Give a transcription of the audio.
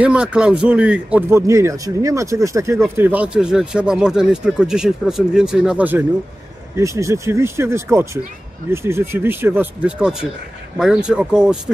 Nie ma klauzuli odwodnienia, czyli nie ma czegoś takiego w tej walce, że trzeba, można mieć tylko 10% więcej na ważeniu. Jeśli rzeczywiście wyskoczy, mający około 100.